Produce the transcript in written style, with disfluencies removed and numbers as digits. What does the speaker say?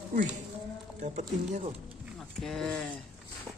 Wih, dapet ini aku. Oke.